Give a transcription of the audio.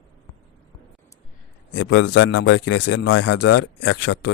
এরপর 4 নম্বরে কী রয়েছে? 9100।